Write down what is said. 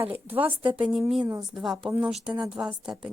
Далі 2 в степені мінус 2 помножити на 2 в степені.